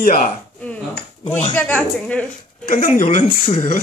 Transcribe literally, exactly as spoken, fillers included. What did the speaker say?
啊！嗯，故意不要跟他讲的。刚刚有人吃。